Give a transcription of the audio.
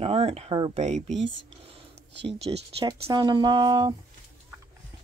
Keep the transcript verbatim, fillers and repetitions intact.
Aren't her babies. She just checks on them all.